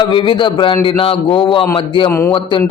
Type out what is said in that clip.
ವಿವಿಧ ಬ್ರ್ಯಾಂಡಿನ ಗೋವಾ ಮದ್ಯ 38.